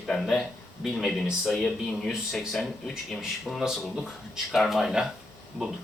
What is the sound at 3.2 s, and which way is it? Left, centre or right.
Speech, centre.